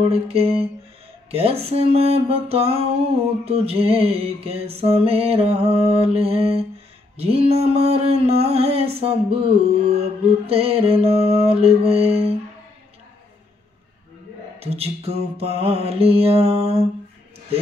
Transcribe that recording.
के। कैसे मैं बताऊं तुझे कैसा मेरा हाल है, जीना मरना है सब अब तेरे नाल वे। तुझको पा लिया।